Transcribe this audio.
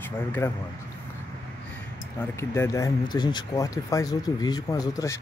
Gente vai gravando. Na hora que der 10 minutos a gente corta e faz outro vídeo com as outras.